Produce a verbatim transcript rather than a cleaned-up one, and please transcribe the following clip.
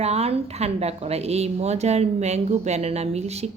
প্রাণ ঠান্ডা করা এই মজার mango banana milkshake.